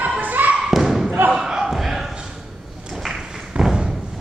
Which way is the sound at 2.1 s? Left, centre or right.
Centre.